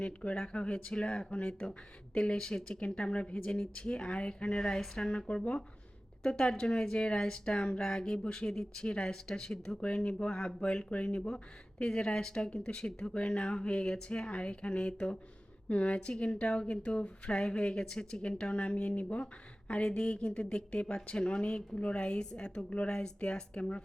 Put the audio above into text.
করে রাখা হয়েছিল। এখন এই তো তেলে সে চিকেনটা আমরা ভেজে নিচ্ছি। আর এখানে রাইস রান্না করব, তো তার জন্য এই যে রাইসটা আমরা আগেই বসিয়ে দিচ্ছি। রাইসটা সিদ্ধ করে নিব, হাফ বয়েল করে নিব। তো এই যে রাইসটাও কিন্তু সিদ্ধ করে নেওয়া হয়ে গেছে। আর এখানে তো চিকেনটাও কিন্তু ফ্রাই হয়ে গেছে, চিকেনটাও নামিয়ে নিব। আর এদিকে কিন্তু দেখতেই পাচ্ছেন অনেকগুলো রাইস, এতগুলো রাইস দিয়ে আজকে আমরা